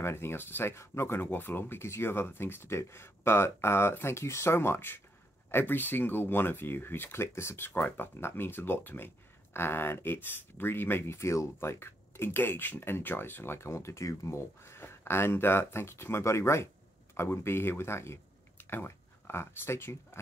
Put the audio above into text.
Have anything else to say. I'm not going to waffle on because you have other things to do. But thank you so much, every single one of you who's clicked the subscribe button. That means a lot to me. And it's really made me feel like engaged and energized and like I want to do more. And thank you to my buddy Ray. I wouldn't be here without you. Anyway, stay tuned.